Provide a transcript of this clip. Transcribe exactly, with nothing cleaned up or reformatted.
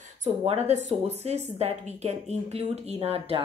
So what are the sources that we can include in our diet?